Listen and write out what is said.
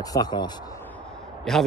Fuck off. You have